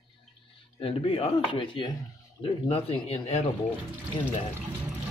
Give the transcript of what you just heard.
And to be honest with you, there's nothing inedible in that.